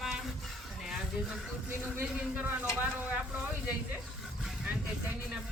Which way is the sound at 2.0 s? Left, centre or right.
Centre.